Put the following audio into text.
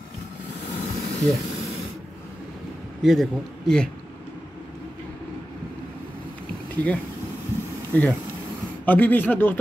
ये देखो ये, ठीक है, ये अभी भी इसमें दोस्तों।